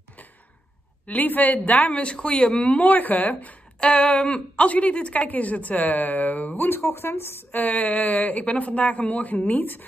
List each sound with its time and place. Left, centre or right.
1.0 s a woman's voice: left
3.8 s a woman's voice: left
6.8 s speech: left
7.5 s a woman's voice: left